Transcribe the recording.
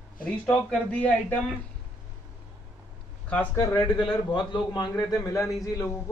Restock कर दी है item, खासकर रेड कलर बहुत लोग मांग रहे थे, मिला नहीं जी लोगों को।